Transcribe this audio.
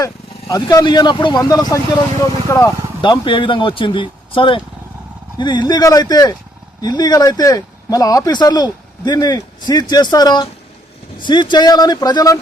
అధికారులు ఇయ్యనప్పుడు వందల సంఖ్యలో ఈరోజు ఇక్కడ డంప్ ఏ విధంగా వచ్చింది? సరే, ఇది ఇల్లీగల్ అయితే మళ్ళీ ఆఫీసర్లు దీన్ని సీజ్ చేస్తారా? సీజ్ చేయాలని ప్రజలు.